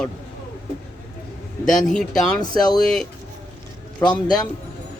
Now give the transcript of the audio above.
Then he turns away from them.